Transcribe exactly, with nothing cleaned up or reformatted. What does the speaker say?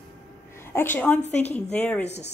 Actually, I'm thinking there is a